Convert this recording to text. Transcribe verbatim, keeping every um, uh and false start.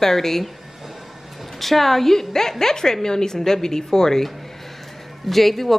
thirty. Child, you that, that treadmill needs some W D forty. J B.